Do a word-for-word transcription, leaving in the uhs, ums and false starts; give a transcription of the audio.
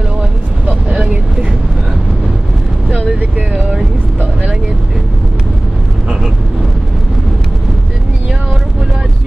Kalau orang ni stalk dalam kereta. Ha? Orang tu cakap orang ni stalk dalam kereta. Macam ni lah orang follow.